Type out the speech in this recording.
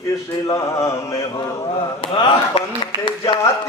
इस्लाम होगा। पंथ जाति।